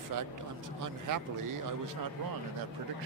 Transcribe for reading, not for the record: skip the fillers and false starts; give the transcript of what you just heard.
Fact, unhappily, I was not wrong in that prediction.